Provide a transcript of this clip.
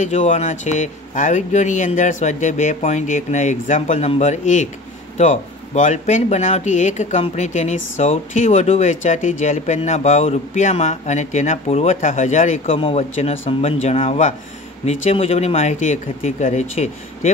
જોવાના છે આ વિડીયોની અંદર સ્વાધ્યાય 2.1ના એક્ઝામ્પલ નંબર 1. તો બોલપેન બનાવતી એક કંપની તેની સૌથી વધુ વેચાતી જેલપેનના ભાવ રૂપિયામાં અને તેના પુરવઠા 1000 એકમો વચ્ચેનો સંબંધ જણાવવા નીચે મુજબની માહિતી એકઠી કરે છે. તે